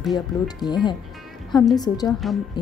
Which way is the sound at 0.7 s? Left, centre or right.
Centre.